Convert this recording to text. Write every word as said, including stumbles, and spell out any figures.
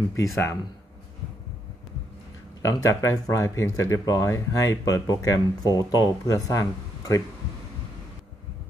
พี สาม หลังจากได้ไฟล์เพลงเสร็จเรียบร้อยให้เปิดโปรแกรม Photo เพื่อสร้างคลิป